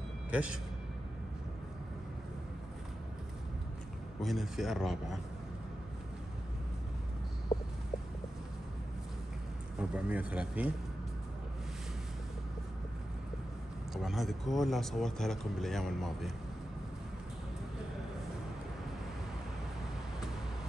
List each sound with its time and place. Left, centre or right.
0.3 s speech: centre
4.2 s speech: centre
7.5 s a sound: left
9.8 s speech: centre
13.9 s speech: centre